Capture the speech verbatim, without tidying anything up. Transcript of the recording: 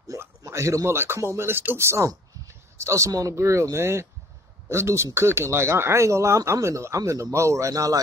I might hit them up like, come on, man, let's do something. Let's throw some on the grill, man. Let's do some cooking. Like, I, I ain't gonna lie, I'm, I'm in the, I'm in the mode right now. Like,